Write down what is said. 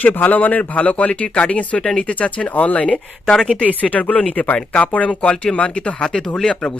ভালো মানের ভালো কোয়ালিটির কাটিং এর সোয়েটার নিতে চাচ্ছেন অনলাইনে, তারা কিন্তু এই সোয়েটারগুলো নিতে পারেন। কাপড় এবং কোয়ালিটির মান কিন্তু হাতে ধরলেই আপনারা বুঝতে